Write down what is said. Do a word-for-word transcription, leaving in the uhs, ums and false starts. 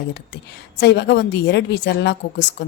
ಆಗಿರುತ್ತೆ. ಸೊ ಇವಾಗ ಒಂದು ಎರಡು ವಿಸಲ್ನ ಕೂಗಿಸ್ಕೊಂಡು.